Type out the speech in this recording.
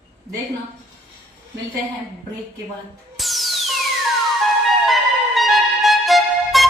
देखना, मिलते हैं ब्रेक के बाद।